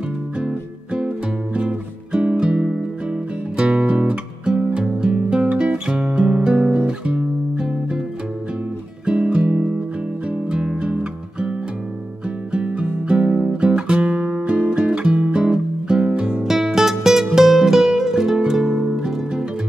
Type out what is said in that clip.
(no speech)